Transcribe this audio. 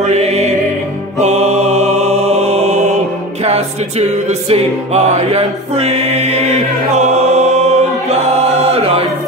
Free. Oh, cast into the sea, I am free. Oh God, I'm